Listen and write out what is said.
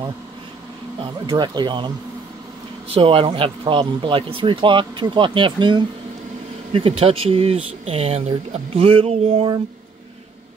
Directly on them. So I don't have a problem. But like at 3 o'clock, 2 o'clock in the afternoon, you can touch these and they're a little warm.